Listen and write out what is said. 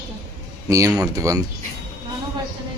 ನೀ ಏನು ಮಾಡ್ತಿ ಬಂದು? ನಾನು ಬರ್ತೇನೆ.